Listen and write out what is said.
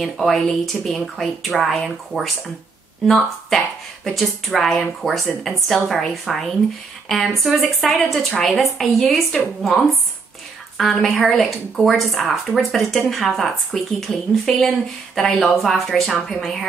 Oily to being quite dry and coarse and not thick, but just dry and coarse and still very fine. So I was excited to try this. I used it once and my hair looked gorgeous afterwards, but it didn't have that squeaky clean feeling that I love after I shampoo my hair.